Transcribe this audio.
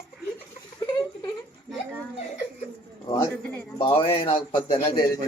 బాబాయ్ నాకు 10 అన్నా.